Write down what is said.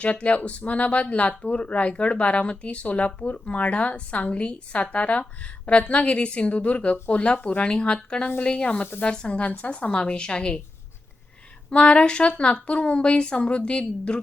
राज्यातल्या उस्मानाबाद, लातूर, रायगड, बारामती, सोलापूर, माढा, सांगली, सातारा, रत्नागिरी, सिंधुदुर्ग, कोल्हापूर आणि हातकणंगले या मतदारसंघांचा समावेश आहे. महाराष्ट्रात नागपूर मुंबई समृद्धी.